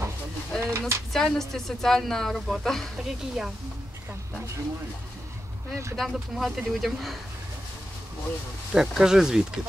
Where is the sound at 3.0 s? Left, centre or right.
Centre.